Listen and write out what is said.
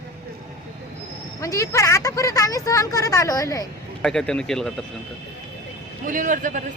म्हणजे इथपर आतापर्यंत आम्ही सहन करत आलो आहे. काय काय त्यांनी केलं आतापर्यंत? मुलींवर जबरदस्ती.